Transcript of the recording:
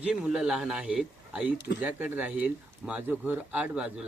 जी मुलं लहान आहेत, आई तुझ्याकडे राहील, माझं घर आठ बाजूला.